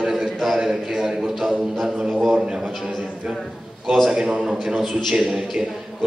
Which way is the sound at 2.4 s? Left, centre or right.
Right.